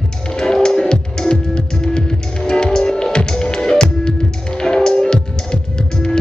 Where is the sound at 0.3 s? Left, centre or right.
Centre.